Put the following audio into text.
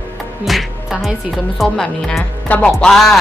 นี่จะให้สีส้มๆแบบนี้นะ จะบอกว่า